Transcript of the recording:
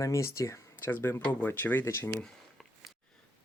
На місці. Зараз будемо пробувати, чи вийде, чи ні.